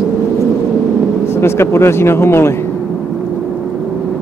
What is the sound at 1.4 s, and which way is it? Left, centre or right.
Speech, left.